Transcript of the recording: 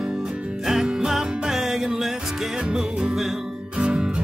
Pack my bag and let's get moving.